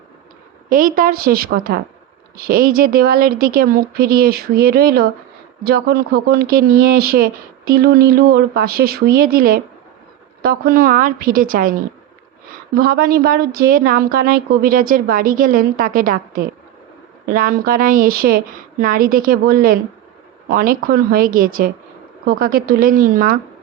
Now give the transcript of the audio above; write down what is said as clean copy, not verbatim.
এই তার শেষ কথা। সেই যে দেওয়ালের দিকে মুখ ফিরিয়ে শুয়ে রইল, যখন খোকনকে নিয়ে এসে তিলু নীলু ওর পাশে শুইয়ে দিলে, তখনও আর ফিরে চায়নি। ভবানী বাড়ুজ্যে রামকানাই কবিরাজের বাড়ি গেলেন তাকে ডাকতে। রামকানাই এসে নাড়ি দেখে বললেন, অনেকক্ষণ হয়ে গিয়েছে, খোকাকে তুলে নিন মা।